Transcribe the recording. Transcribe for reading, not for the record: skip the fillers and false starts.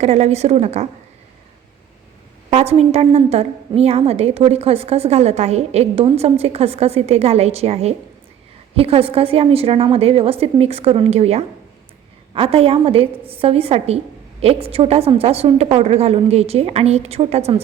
करायला विसरू नका. 5 मिनिटांनंतर मी यामध्ये थोडी खसखस घालत आहे. 1-2 चमचे खसखस इथे घालायची आहे. ही खसखस या मिश्रणामध्ये व्यवस्थित मिक्स करून घेऊया. आता यामध्ये चवीसाठी 1 छोटा चमचा सुंठ पावडर घालून घ्यायची आणि 1 छोटा चमचा.